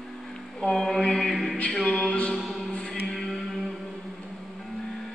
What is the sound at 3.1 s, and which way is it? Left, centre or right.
Music, centre.